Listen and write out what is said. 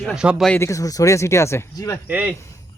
সব ভাই এদিকে ছড়িয়ে ছিটিয়ে আছে। জি ভাই। এই।